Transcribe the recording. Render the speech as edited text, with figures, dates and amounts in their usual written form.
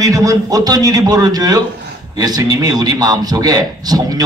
믿으면 어떤 일이 벌어져요? 예수님이 우리 마음속에 성령